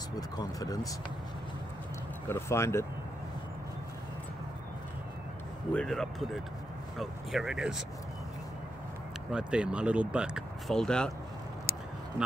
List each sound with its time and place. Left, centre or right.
0.1 s speech: centre
2.2 s speech: centre
5.7 s speech: centre
9.3 s speech: centre